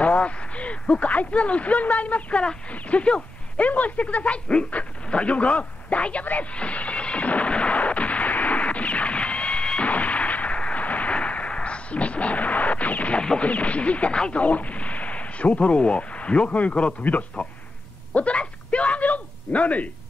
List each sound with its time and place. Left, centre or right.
0.0 s speech: left
6.5 s music: left
9.8 s artillery fire: left
13.4 s speech: left
18.1 s a sound: left